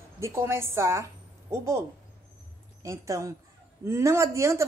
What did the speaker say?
De começar o bolo. Então, não adianta.